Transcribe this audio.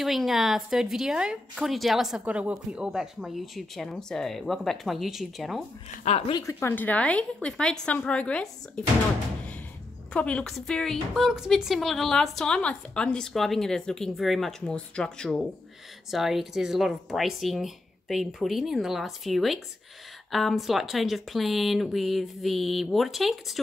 Doing a third video. According to Dallas, I've got to welcome you all back to my YouTube channel. So welcome back to my YouTube channel. Really quick one today. We've made some progress, if not, probably looks very, well, looks a bit similar to last time. I'm describing it as looking very much more structural. So you can see there's a lot of bracing being put in the last few weeks. Slight change of plan with the water tank. It's still